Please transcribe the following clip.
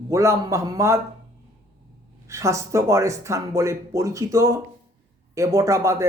গোলাম মোহাম্মদ স্বাস্থ্যকর স্থান বলে পরিচিত এবোটাবাদের।